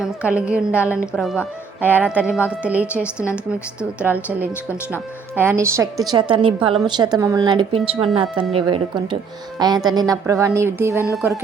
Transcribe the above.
మేము కలిగి ఉండాలని ప్రభా అయా నా తండ్రి మాకు తెలియచేస్తున్నందుకు మీకు స్తోత్రాలు చెల్లించుకుంటున్నాం. అయా నీ శక్తి చేత నీ బలము చేత మమ్మల్ని నడిపించమని నా తండ్రి వేడుకుంటూ, అయా తండ్రి నా ప్రభా నీ దీవెనల కొరకు.